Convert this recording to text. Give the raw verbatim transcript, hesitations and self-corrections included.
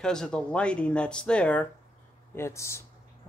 Because of the lighting that's there, it's